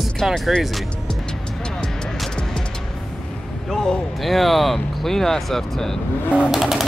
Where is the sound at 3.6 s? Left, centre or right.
Centre.